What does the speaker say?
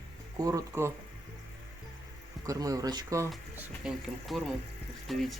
Коротко покормив рачка сухеньким кормом. Ось дивіться.